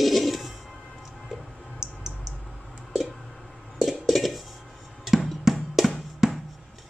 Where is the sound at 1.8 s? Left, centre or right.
Right.